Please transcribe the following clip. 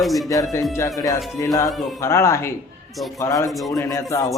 विद्यार्थ्यांच्याकडे असलेला जो फराळ आहे तो फराळ घेऊन येण्याचं आवाहन.